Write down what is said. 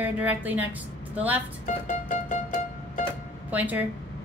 Directly next to the left pointer.